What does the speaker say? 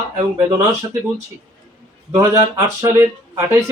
এবং বেদনার সাথে বলছি, 2008 সালের 28শে।